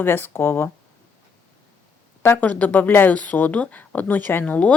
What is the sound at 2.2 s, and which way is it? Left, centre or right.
Speech, left.